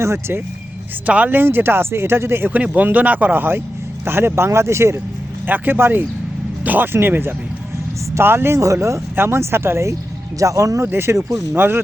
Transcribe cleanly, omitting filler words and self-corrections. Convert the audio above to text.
হচ্ছে স্টারলিংক যেটা আছে, এটা যদি এখনই বন্ধ না করা হয় তাহলে বাংলাদেশের একেবারেই ধস নেমে যাবে। স্টারলিংক হলো এমন স্যাটেলাইট যা অন্য দেশের উপর নজর।